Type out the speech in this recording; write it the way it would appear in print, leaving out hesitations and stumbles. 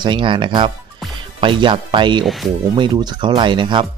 ใช้งานนะครับ ประหยัดไปโอ้โหไม่รู้สักเท่าไหร่นะครับ